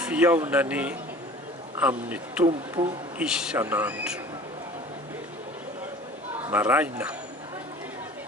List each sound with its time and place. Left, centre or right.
0.0 s speech: centre
6.4 s speech: centre